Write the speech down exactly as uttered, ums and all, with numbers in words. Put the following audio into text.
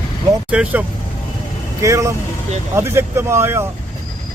Block ശേഷം കേരളം അതിശക്തമായ.